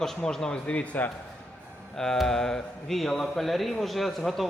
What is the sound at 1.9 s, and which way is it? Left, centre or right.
A man's voice, centre.